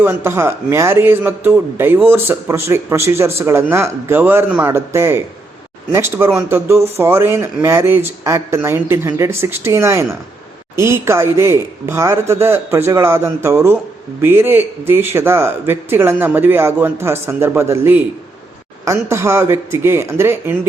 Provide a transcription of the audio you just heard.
ಅಂತಹ ಮ್ಯಾರೇಜ್ ಮತ್ತು divorce ಪ್ರೊಸೀಜರ್ಸ್ಗಳನ್ನು govern ಮಾಡುತ್ತೆ. ನೆಕ್ಸ್ಟ್ ಬರುವಂಥದ್ದು Foreign Marriage Act 1969. ಈ ಕಾಯ್ದೆ ಭಾರತದ ಪ್ರಜೆಗಳಾದಂಥವರು ಬೇರೆ ದೇಶದ ವ್ಯಕ್ತಿಗಳನ್ನು ಮದುವೆ ಆಗುವಂತಹ ಸಂದರ್ಭದಲ್ಲಿ ಅಂತಹ ವ್ಯಕ್ತಿಗೆ, ಅಂದರೆ.